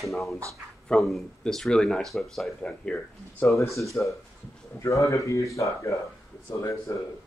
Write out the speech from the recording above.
Cathinones from this really nice website down here. So this is the drugabuse.gov. So there's a